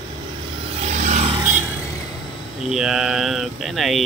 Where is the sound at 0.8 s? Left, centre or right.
Right.